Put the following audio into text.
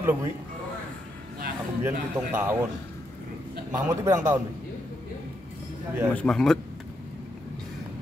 Lho kuwi. Aku mbiyen 7 tahun. Mahmud iki pirang tahun? Mas Mahmud.